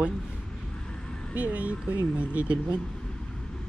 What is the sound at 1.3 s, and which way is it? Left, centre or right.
Speech, right.